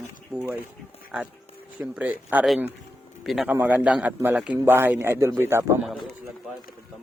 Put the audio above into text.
Buhay. At siyempre, aring pinakamagandang at malaking bahay ni Idol Boy Tapang, mga boy.